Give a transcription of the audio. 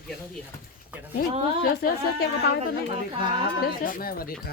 อุ้ยเสือเสือเสือเก็บกระเป๋าไว้ตรงนี้ สวัสดีครับ เสือเสือ แม่สวัสดีครับ